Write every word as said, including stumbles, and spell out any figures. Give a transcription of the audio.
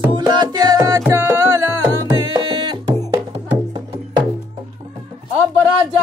सुला तेरा जाला में। अब बारात।